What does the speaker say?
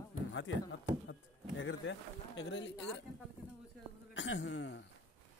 ಹತ್ತಿ ಹತ್ತು ಹತ್ತು ಎಗರ್ತೆ ಎಗರಲ್ಲಿ ಎಗರ.